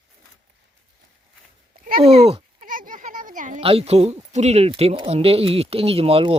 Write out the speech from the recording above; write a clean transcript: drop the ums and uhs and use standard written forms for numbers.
할아버지 안 해. 아이, 그 뿌리를 대면 안 돼. 이 땡기지 말고.